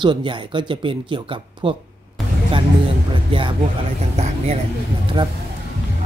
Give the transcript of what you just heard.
ส่วนใหญ่ก็จะเป็นเกี่ยวกับพวก การเมืองปรัชญาพวกอะไรต่างๆเนี่ยแหละนะครับ